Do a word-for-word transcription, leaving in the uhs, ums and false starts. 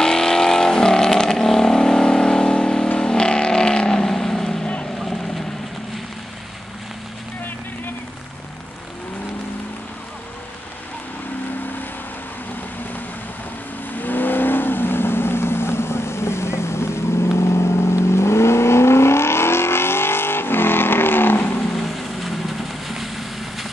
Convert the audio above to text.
(no speech)